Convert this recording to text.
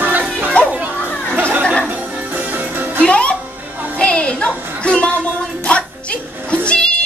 お、いくよ、せーの、くまモンタッチ口。